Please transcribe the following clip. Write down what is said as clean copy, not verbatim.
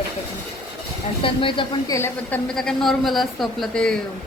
आणि तन्मयचा पण केलाय, पण तन्मयचा काय नॉर्मल असतो आपला ते.